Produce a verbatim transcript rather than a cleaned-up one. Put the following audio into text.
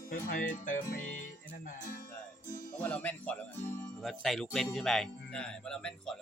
ค่อยๆเติมไอ้ไอ้นั่นมา ใช่เพราะว่าเราแม่นคอร์ดแล้วไง แล้วก็ใส่ลูกเล่นขึ้นไป ใช่เพราะเราแม่นคอร์ด